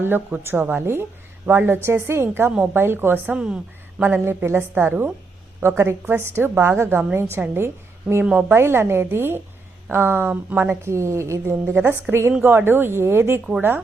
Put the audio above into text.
హాల్లో కూర్చోవాలి. వాళ్ళు వచ్చేసి ఇంకా మొబైల్ కోసం మనల్ని పిలుస్తారు. ఒక రిక్వెస్ట్, బాగా గమనించండి. మీ మొబైల్ అనేది మనకి ఇది ఉంది కదా, స్క్రీన్ గార్డు ఏది కూడా.